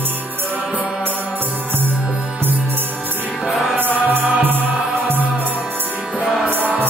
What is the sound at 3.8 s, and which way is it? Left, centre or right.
Music, right.